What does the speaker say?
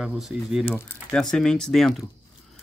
Pra vocês verem, ó. Tem as sementes dentro.